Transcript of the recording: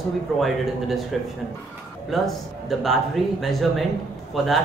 Also be provided in the description. Plus the battery measurement for that.